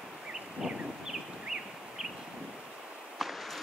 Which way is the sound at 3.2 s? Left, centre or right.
Centre.